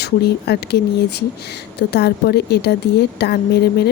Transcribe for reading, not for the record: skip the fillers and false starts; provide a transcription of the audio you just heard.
ছুরি আটকে নিয়েছি। তো তারপরে এটা দিয়ে টান মেরে মেরে।